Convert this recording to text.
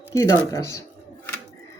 কি দরকার?